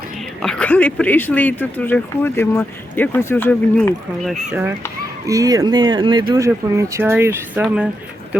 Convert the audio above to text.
А коли прийшли і тут уже ходимо, якось уже внюхалася. І не дуже помічаєш саме.